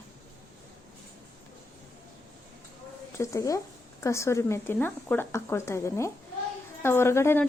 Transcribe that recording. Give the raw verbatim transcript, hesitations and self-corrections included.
ಜೊತೆಗೆ ಕಸೂರಿ ಮೆಥಿನ ಕೂಡ ಹಾಕ್ಕೊಳ್ತಾ ಇದ್ದೀನಿ. ನಾವು ಹೊರಗಡೆ ನೋಡಿ.